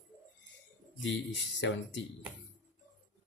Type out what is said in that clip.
D is 70.